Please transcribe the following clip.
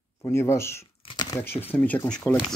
Ponieważ jak się chce mieć jakąś kolekcję,